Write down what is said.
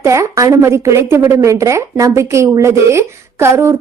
அனுமதி கிடைத்துவிடும் என்ற நம்பிக்கை உள்ளது. கரூர்.